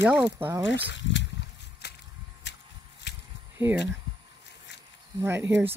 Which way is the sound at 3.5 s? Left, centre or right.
Right.